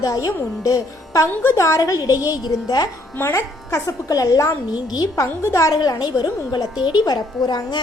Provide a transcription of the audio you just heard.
ஆதாயம் உண்டு. பங்குதாரர்கள் இடையே இருந்த மனக்கசப்புகள் எல்லாம் நீங்கி பங்குதாரர்கள் அனைவரும் உங்களை தேடி வரப்போறாங்க.